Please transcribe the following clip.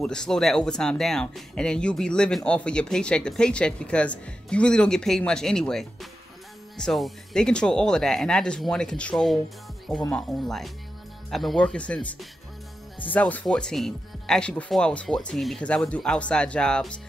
To slow that overtime down, and then you'll be living off of your paycheck to paycheck because you really don't get paid much anyway. So they control all of that, and I just wanted control over my own life. I've been working since I was 14. Actually, before I was 14, because I would do outside jobs.